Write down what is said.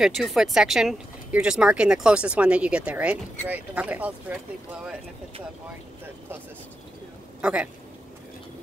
A 2-foot section, you're just marking the closest one that you get there, right? Right, the one that falls directly below it, and if it's a void, the closest to. Okay.